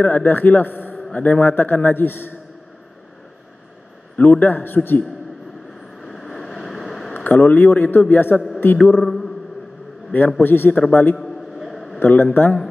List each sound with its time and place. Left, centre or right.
0.0 s a man's voice: left
4.2 s speech: left
5.9 s vehicle: centre
7.2 s a man's voice: left
9.0 s speech: centre
10.4 s a man's voice: left
11.1 s a sound: centre
12.0 s speech: left